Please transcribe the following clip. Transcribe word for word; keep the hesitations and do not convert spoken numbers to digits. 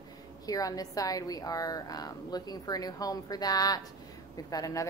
Here on this side, we are um, looking for a new home for that. We've got another